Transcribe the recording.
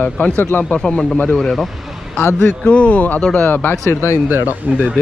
கான்சர்ட்லாம் perform பண்ணுற மாதிரி ஒரு இடம். அதுக்கும் அதோட பேக் சைடு தான் இந்த இடம், இந்த இது.